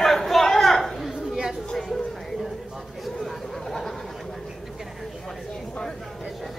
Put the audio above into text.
He has to say he's fired up. It's gonna happen.